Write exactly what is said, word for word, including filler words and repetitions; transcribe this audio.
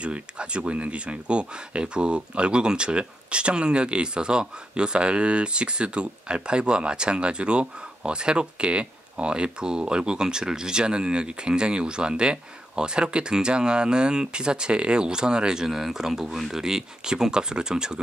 가지고 있는 기종이고, EOS 얼굴 검출 추적 능력에 있어서 이오스 알식스도 알파이브와 마찬가지로 어, 새롭게 어, EOS 얼굴 검출을 유지하는 능력이 굉장히 우수한데 어, 새롭게 등장하는 피사체에 우선을 해주는 그런 부분들이 기본값으로 좀 적용.